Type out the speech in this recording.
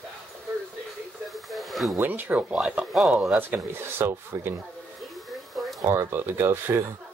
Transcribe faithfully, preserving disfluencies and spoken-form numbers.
Ooh, winter wipeout. Oh, that's gonna be so freaking horrible to go through.